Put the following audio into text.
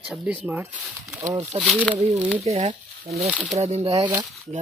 26 मार्च, और सतवीर अभी वहीं पे है, 15-17 दिन रहेगा।